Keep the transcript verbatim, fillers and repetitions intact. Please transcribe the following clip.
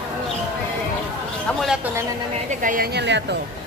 Kamu lihat tuh nenek-nenek aja gayanya, lihat tuh.